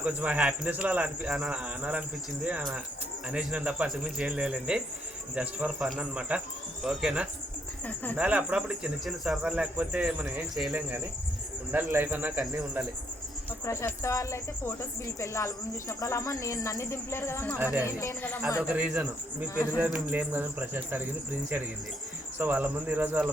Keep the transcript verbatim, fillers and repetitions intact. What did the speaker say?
కొంచెం ఆ హ్యాపీనెస్లో అలా అనిపి అన- అనాలనిపించింది, అన- అనేసినాను తప్ప అంతకుమించి ఏం లేదండి. Just for fun అనమాట, ఓకేనా? ఉండాలి అప్పుడప్పుడు చిన్న చిన్న సరదాలు, లేకపోతే మనం ఏం చేయలేం. కానీ ఉండాలి, లైఫ్ అన్నాక అన్నీ ఉండాలి. ప్రశస్త వాళ్ళు అయితే ఫొటోస్ బిల్ పెళ్ళి ఆల్బమ్ చూసినప్పుడు అలా అమ్మ నేను నన్ను దింపలేరు కదమ్మా, అమ్మ నేను అదే అదే లేను కదమ్మా. అదొక రీజన్. మీ పెళ్ళిలో మేము లేం కదా అని ప్రశస్త అడిగింది, ప్రిన్స్ అడిగింది. సో వాళ్ళ ముందు ఈరోజు వాళ్ళ.